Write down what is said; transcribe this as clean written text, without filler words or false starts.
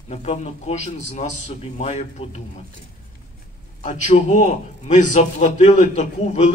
Напевно, кожен з нас собі має подумати, а чого ми заплатили таку велику